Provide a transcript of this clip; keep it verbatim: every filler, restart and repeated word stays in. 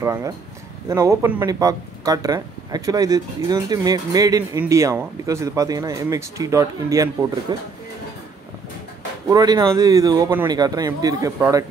இதை நான் ஓப்பன் பண்ணி பா காட்டுறேன். ஆக்சுவலாக இது இது வந்துட்டு மே மேட் இன் இந்தியாவும், because இது பார்த்தீங்கன்னா எம்எக்ஸ்டி டாட் இந்தியான்னு போட்டிருக்கு. ஒரு வாட்டி நான் வந்து இது ஓப்பன் பண்ணி காட்டுறேன் எப்படி இருக்குது ப்ராடக்ட்.